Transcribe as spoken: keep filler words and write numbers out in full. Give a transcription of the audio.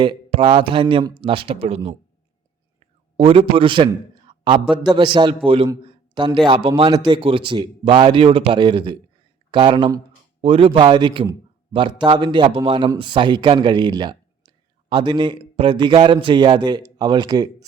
പ്രാധാന്യം നഷ്ടപ്പെടുന്നു. ഒരു പുരുഷൻ അബദ്ധവശാൽ പോലും തന്റെ അപമാനത്തെക്കുറിച്ച് ഭാര്യയോട് പറയരുത്. കാരണം ഒരു ഭാര്യയ്ക്കും ഭർത്താവിന്റെ അപമാനം സഹിക്കാൻ കഴിയില്ല. അതിന് പ്രതികാരം ചെയ്യാതെ അവൾക്ക്.